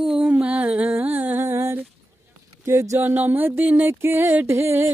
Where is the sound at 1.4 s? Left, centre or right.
Right.